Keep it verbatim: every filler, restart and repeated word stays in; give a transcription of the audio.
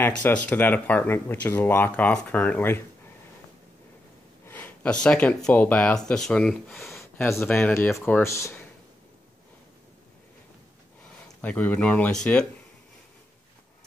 Access to that apartment, which is a lock off currently. A second full bath. This one has the vanity, of course, like we would normally see it.